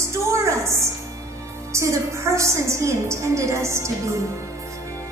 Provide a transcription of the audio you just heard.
Restore us to the persons He intended us to be.